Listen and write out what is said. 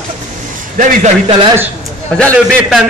Devizahiteles. Az előbb éppen.